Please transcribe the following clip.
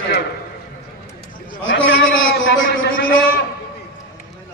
1999లో.